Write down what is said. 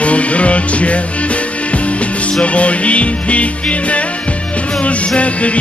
Ogrodzie swoje piękne róże.